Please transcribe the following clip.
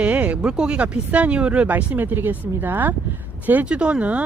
물고기가 비싼 이유를 말씀해 드리겠습니다. 제주도는